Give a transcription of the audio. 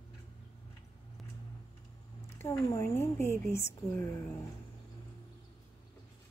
Good morning, baby squirrel.